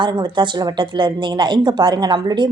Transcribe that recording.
பாருங்கள், விருத்தாச்சலம் வட்டத்தில் இருந்தீங்கன்னா இங்கே பாருங்கள், நம்மளுடைய.